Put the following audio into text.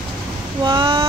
Wow.